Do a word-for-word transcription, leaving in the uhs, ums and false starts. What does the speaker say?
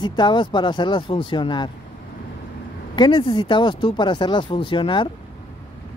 Necesitabas para hacerlas funcionar? ¿Qué necesitabas tú para hacerlas funcionar?